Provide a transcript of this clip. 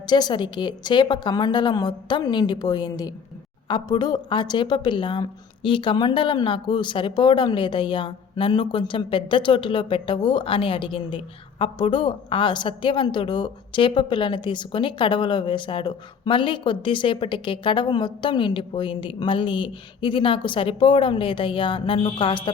వచ్చేసరికి చేప కమండలం మొత్తం నిండిపోయింది. అప్పుడు ఆ చేప పిల్ల, ఈ కమండలం నాకు సరిపోవడం లేదయ్యా, నన్ను కొంచెం పెద్ద చోటులో పెట్టవు అని అడిగింది. అప్పుడు ఆ సత్యవంతుడు చేప పిల్లని తీసుకుని కడవలో వేశాడు. మళ్ళీ కొద్దిసేపటికే కడవ మొత్తం నిండిపోయింది. మళ్ళీ ఇది నాకు సరిపోవడం లేదయ్యా, నన్ను కాస్త.